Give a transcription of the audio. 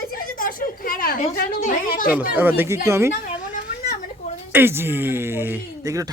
চলো এবার দেখি একটু আমি। এই যে দেখি।